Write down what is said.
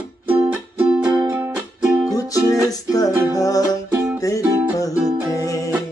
कुछ इस तरह तेरी पलकें।